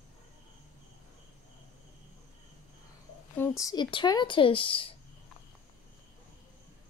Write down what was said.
It's Eternatus.